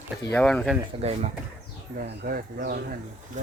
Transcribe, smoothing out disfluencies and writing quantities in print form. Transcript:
પછી જવાનું છે ને સગાઈમાં, ઘરેથી જવાનું છે ને.